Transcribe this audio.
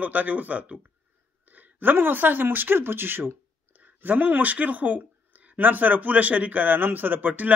او تاسې وساتو. زموږ او ستاسې مشکل په څه شو؟ زموږ مشکل خو نه سره پوله شریکه ده، نه سره پټي.